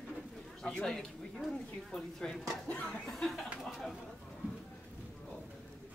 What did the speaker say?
Were you in the Q43?